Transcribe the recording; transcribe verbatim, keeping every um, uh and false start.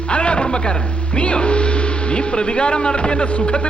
ആരടാ കുടുംബക്കാരൻ? നീയോ? നീ പ്രതികാരം നടത്തിയതിന്റെ സുഖത്തിൽ.